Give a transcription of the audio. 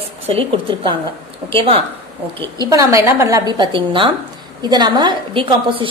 சொல்லி கொடுத்துருக்காங்க. ஓகேவா? ஓகே, இப்போ நம்ம என்ன பண்ணலாம் அப்படி பார்த்தீங்கன்னா, இதை நம்ம டீகாம்போசிஷன்.